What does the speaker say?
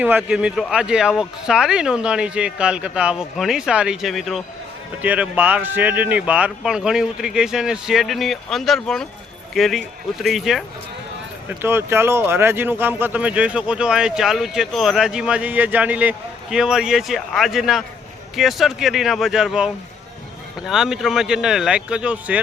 વાત કરીએ મિત્રો, આજે આવક સારી નોંધાણી છે. કાલ કરતાં આવક ઘણી સારી છે મિત્રો. અત્યારે બહાર શેડની બહાર પણ ઘણી ઉતરી ગઈ છે અને શેડની અંદર પણ કેરી ઉતરી છે. તો ચાલો, હરાજીનું કામકાજ તમે જોઈ શકો છો, અહીંયા ચાલુ જ છે. તો હરાજીમાં જઈએ, જાણી લે કેવા રહીએ છે આજના કેસર કેરીના બજાર ભાવ. અને આ મિત્રો, મારી ચેનલને લાઈક કરજો, શેર.